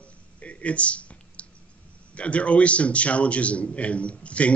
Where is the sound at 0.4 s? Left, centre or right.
Left.